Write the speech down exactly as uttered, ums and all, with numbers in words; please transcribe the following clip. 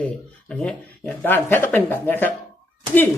อย่างนี้เนี่ยด้านแพ้ก็เป็นแบบนี้ครับ ยี่